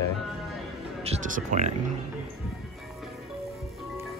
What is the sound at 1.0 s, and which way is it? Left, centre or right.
Speech, right.